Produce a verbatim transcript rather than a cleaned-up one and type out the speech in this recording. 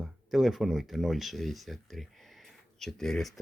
Телефонуйте нуль шістдесят три чотириста.